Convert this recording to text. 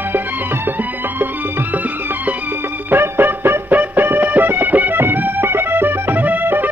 (no speech)